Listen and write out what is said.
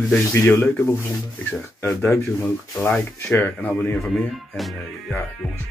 Jullie deze video leuk hebben gevonden. Ik zeg duimpje omhoog, like, share en abonneer voor meer. En ja, jongens.